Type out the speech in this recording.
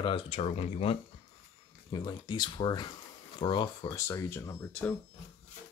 Eyes, whichever one you want. You link these four off for Saiyujin number 2.